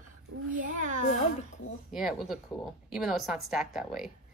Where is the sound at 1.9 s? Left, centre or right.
Centre.